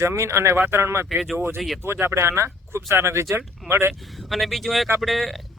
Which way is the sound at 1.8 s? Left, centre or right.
Right.